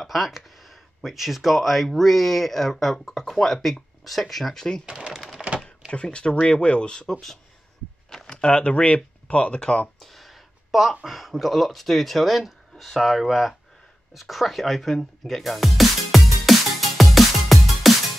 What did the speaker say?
Pack, which has got a rear, quite a big section actually, which I think is the rear wheels. Oops, the rear part of the car. But we've got a lot to do till then, so let's crack it open and get going.